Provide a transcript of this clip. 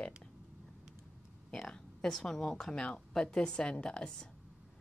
Yeah, this one won't come out, but this end does.